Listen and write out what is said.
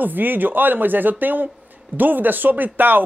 Vídeo. Olha, Moisés, eu tenho dúvidas sobre tal.